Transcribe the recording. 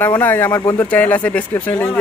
না, আমার বন্ধুর চ্যানেল আছে, ডেসক্রিপশনে লিংক।